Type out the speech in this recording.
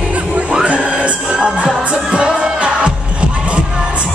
About to blow out. I can't.